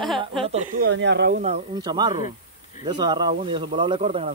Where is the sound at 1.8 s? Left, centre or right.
Centre.